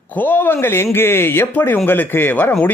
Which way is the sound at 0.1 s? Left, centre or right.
Left.